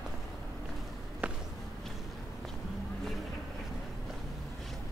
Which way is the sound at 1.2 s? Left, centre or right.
Centre.